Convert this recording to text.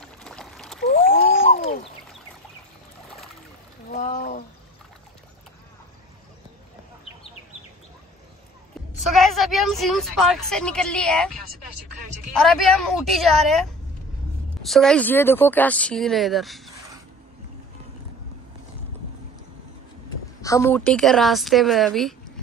So guys अभी हम CIMS park से निकल लिए हैं और अभी हम ऊटी जा रहे हैं। सो गाइस ये देखो क्या सीन है इधर, हम ऊटी के रास्ते में अभी।